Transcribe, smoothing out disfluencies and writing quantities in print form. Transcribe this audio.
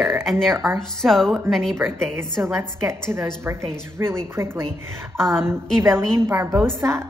And there are so many birthdays, so let's get to those birthdays really quickly. Eveline Barbosa,